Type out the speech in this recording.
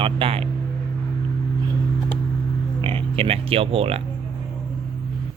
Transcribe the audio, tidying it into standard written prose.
น็อตได้ เห็นไหมเกลียวโผล่ละ